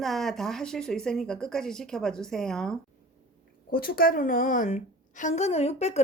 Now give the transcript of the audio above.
다 하실 수 있으니까 끝까지 지켜봐 주세요. 고춧가루는 한 근을 600g.